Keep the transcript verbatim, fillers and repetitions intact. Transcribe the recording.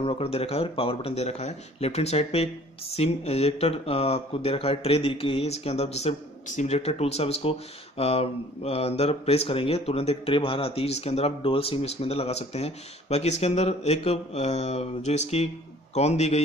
Locker दे रखा है और पावर बटन दे रखा है। Left hand side पे एक सिम इजेक्टर आपको दे रखा है, ट्रे दी गई है। इसके अंदर जैसे SIM ejector tool से आप इसको अंदर प्रेस करेंगे तुरंत एक ट्रे बाहर आती है जिसके अंदर आप डुअल सिम इसके अंदर लगा सकते हैं। बाकी इसके अंदर एक जो इसकी कॉन दी गई।